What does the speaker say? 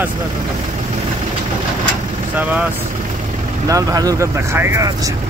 बस बस बस, शाबाश। लाल बहादुर का दिखाएगा। अच्छा।